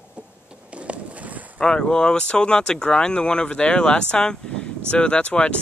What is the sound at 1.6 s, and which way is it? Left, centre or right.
Speech, centre.